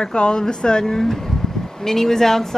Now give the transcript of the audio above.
All of a sudden, Minnie was outside.